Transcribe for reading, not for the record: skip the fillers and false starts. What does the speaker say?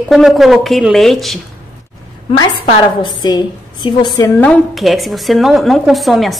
Como eu coloquei leite, mas para você, se você não quer, se você não consome